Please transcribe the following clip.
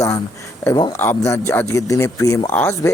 এবং আপনার আজকের দিনে প্রেম আসবে।